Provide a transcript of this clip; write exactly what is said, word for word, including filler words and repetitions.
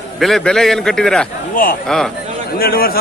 ಬೆಲೆ ಬೆಲೆ ಏನ್ ಕಟ್ಟಿದಿರಾ? ಹಾ. ಹನ್ನೆರಡು.